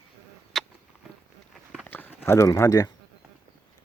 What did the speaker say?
Hadi oğlum hadi.